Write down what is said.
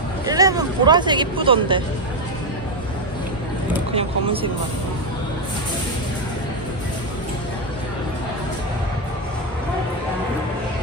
11 보라색 이쁘던데. 그냥 검은색인 것 같아.